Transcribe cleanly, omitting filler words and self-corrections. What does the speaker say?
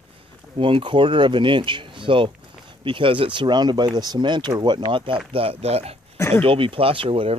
1/4 of an inch. So because it's surrounded by the cement or whatnot, that adobe plaster or whatever.